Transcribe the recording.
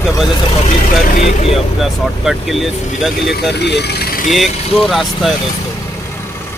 के वजह से पब्लिक कर रही है कि अपना शॉर्टकट के लिए, सुविधा के लिए कर रही है। ये एक थ्रू रास्ता है दोस्तों।